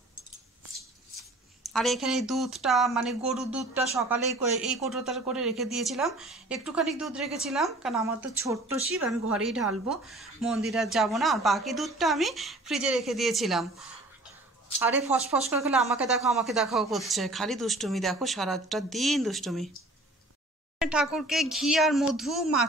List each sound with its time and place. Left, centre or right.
1.6 s speech: centre
15.1 s speech: centre
15.7 s speech: centre
20.8 s speech: centre